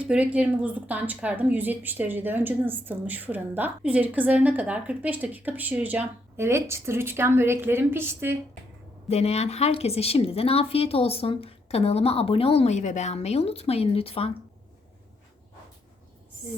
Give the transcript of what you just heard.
Böreklerimi buzluktan çıkardım. 170 derecede önceden ısıtılmış fırında üzeri kızarana kadar 45 dakika pişireceğim. Evet, çıtır üçgen böreklerim pişti. Deneyen herkese şimdiden afiyet olsun. Kanalıma abone olmayı ve beğenmeyi unutmayın lütfen. Siz